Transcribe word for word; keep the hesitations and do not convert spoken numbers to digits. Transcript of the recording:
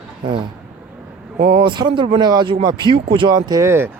예. 어, 사람들 보내가지고 막 비웃고 저한테.